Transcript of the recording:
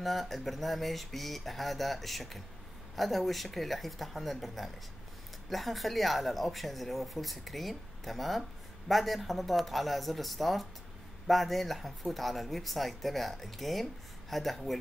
البرنامج بهذا الشكل. هذا هو الشكل اللي حيفتح لنا البرنامج. رح نخليه على ال options اللي هو full screen، تمام. بعدين حنضغط على زر start، بعدين رح نفوت على ال website تبع ال game. هذا هو.